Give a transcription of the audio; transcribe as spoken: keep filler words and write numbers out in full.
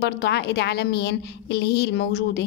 برضو عائدة على مين؟ اللي هي الموجودة.